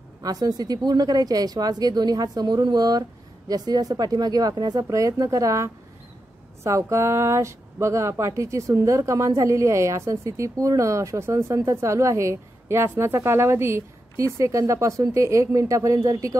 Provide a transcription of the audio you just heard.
आसन स्थिती पूर्ण करायची आहे. श्वास घे, दोन्ही हात समोरून वर, जास्तीत जास्त पाठीमागे वाकण्याचा प्रयत्न करा. सावकाश बघा, पाठीची सुंदर कमान झालेली आहे. आसन स्थिती पूर्ण, श्वसन संथ चालू आहे. या आसनाचा कालावधी 30 सेकंदापासून ते 1 मिनिटापर्यंत जर टिकवला.